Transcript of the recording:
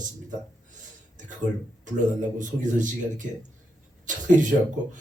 습니다. 그걸 불러달라고 송인선 씨가 이렇게 청해 주셔갖고.